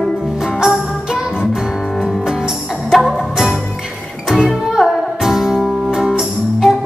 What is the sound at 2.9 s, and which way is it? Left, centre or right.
Music, centre.